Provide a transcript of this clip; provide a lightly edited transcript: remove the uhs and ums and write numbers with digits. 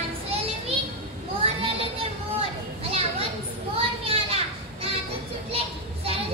नाचलेले मी मोर झाले ते मोर, मला वन्स मोर मिळाला. नाचत सुटले.